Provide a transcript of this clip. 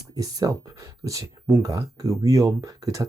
itself. 그렇지. 뭔가 그 위험 그